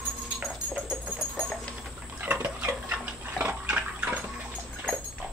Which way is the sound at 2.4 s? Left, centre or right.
Right.